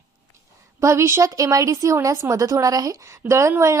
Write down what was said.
भविष्यात MIDC होण्यास मदत होणार आहे. दळणवळण.